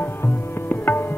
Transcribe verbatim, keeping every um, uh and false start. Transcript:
(no speech)